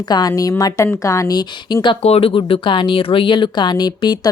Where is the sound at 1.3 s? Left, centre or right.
Left.